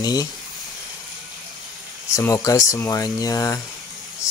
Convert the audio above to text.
Semoga semuanya.